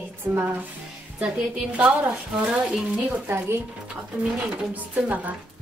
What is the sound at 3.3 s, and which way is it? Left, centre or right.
Speech, right.